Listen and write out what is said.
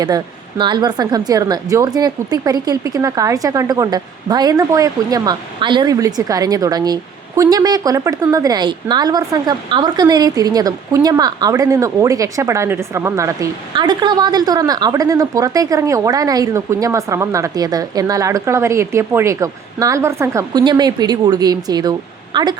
നാൽവർ സംഘം ചേർന്ന് ജോർജിനെ കുത്തി പരിക്കേൽപ്പിക്കുന്ന കാഴ്ച കണ്ടുകൊണ്ട് ഭയന്നുപോയ കുഞ്ഞമ്മ അലറി വിളിച്ച് കരഞ്ഞു തുടങ്ങി. കുഞ്ഞമ്മയെ കൊലപ്പെടുത്തുന്നതിനായി നാൽവർ സംഘം അവർക്ക് നേരെ തിരിഞ്ഞതും കുഞ്ഞമ്മ അവിടെ നിന്ന് ഓടി രക്ഷപ്പെടാനൊരു ശ്രമം നടത്തി. അടുക്കളവാതിൽ തുറന്ന് അവിടെ നിന്ന് പുറത്തേക്കിറങ്ങി ഓടാനായിരുന്നു കുഞ്ഞമ്മ ശ്രമം നടത്തിയത്. എന്നാൽ അടുക്കള വരെ എത്തിയപ്പോഴേക്കും നാൽവർ സംഘം കുഞ്ഞമ്മയെ പിടികൂടുകയും ചെയ്തു. അടുക്കള